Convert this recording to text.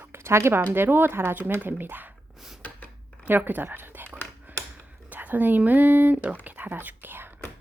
자기 마음대로 달아주면 됩니다. 이렇게 달아줘도 되고. 자, 선생님은 이렇게 달아줄게요.